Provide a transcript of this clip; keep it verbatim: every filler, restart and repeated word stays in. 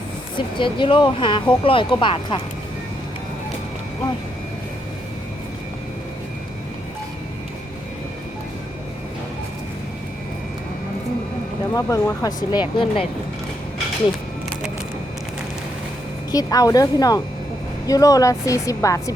สิบเจ็ดยูโรหาหกร้อยกว่าบาทค่ะ โอ้ย เดี๋ยวมาเบิ่งว่าเขาสิแลกเงินได้ นี่ คิดเอาเด้อพี่น้อง ยูโรละสี่สิบบาท